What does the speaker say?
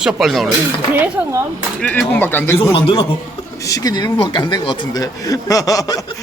진짜 빨리 나오네. 개성은 1분밖에 안 된 것 계속 만드나? 시킨 지 1분밖에 안 된 것 같은데.